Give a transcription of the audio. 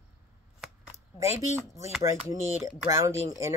Maybe, Libra, you need grounding energy.